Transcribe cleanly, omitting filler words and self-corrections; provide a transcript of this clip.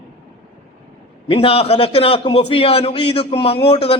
മിൻഹാ ഖലഖനാക്കും വഫീഹാ നുഈദുക്കും, അങ്ങോട്ട് തന്നെ.